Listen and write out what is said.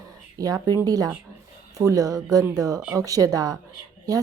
या पिंडीला फुलं, गंध, अक्षदा ह्या.